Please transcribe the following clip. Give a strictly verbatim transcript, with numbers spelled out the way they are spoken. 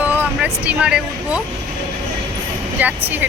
তো আমরা স্টিমারে উঠবো, যাচ্ছি।